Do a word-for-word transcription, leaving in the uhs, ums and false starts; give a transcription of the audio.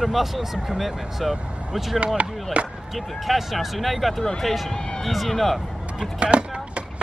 Of muscle and some commitment. So what you're gonna wanna do is like get the catch down. So now you got the rotation, easy enough. Get the catch down.